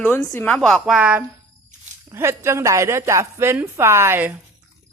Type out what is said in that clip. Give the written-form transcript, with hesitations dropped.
ลุ้นสิมาบอกว่า เฮ็ดจังใดเด้อจ้ะเฟรนช์ฟราย